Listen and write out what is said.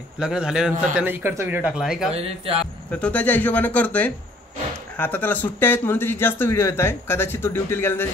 लग्न झाल्यानंतर त्यानं इकडचा व्हिडिओ टाकला आहे का, तर तो त्याच्या हिशोबानं करतोय. आता त्याला सुट्ट्या आहेत म्हणून त्याची जास्त व्हिडिओ येत आहे. कदाचित तो ड्युटीला गेल्यानंतर.